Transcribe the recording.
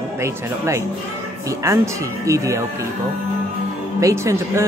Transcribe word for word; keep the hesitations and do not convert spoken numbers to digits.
They turned up late. The anti-E D L people, they turned up early.